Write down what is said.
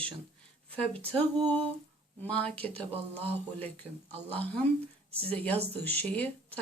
Febtegu ma keteballahu leküm. Allah'ın size yazdığı şeyi